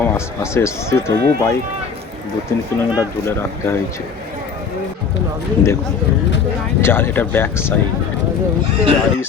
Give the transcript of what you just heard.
আশপাশে এসছি, তবু বাইক 2-3 কিলোমিটার দূরে রাখতে হয়েছে। দেখুন, এটা ব্যাক সাইড, চারি।